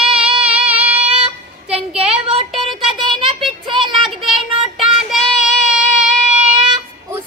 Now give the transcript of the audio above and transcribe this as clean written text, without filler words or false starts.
چنگے ووٹر کدے نہ پچھے لگدے نوٹاں دے۔